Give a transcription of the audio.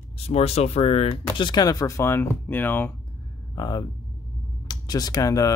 It's more so for just kind of for fun, you know, just kind of.